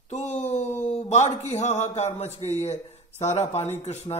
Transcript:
तो बाढ़ की हाहाकार मच गई है। सारा पानी कृष्णा।